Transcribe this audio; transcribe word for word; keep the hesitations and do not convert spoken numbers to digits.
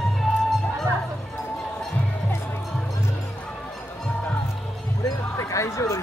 これが絶対会場。